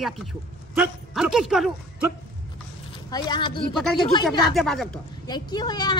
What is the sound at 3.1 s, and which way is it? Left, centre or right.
Speech, centre.